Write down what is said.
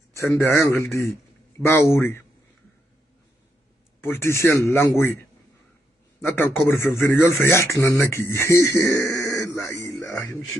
Sende ayan gildi ba wuri politicien langui natan kobri fen fen yolfe yat nan naki. La ilaha.